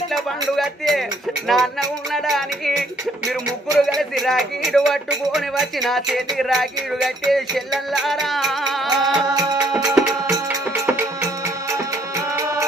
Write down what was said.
పండుగ నాన్న ఉన్నాడా అని మీరు ముగ్గురు కలిసి రాకీడు పట్టుకొని వచ్చి నా చేతికి రాకీడు కట్టే చెల్లెల్లారా.